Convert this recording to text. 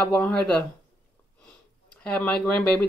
I want her to have my grandbaby.